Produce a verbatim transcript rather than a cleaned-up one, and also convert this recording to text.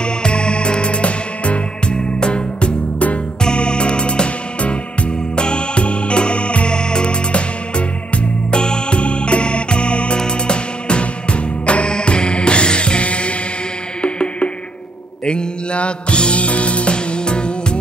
En la cruz.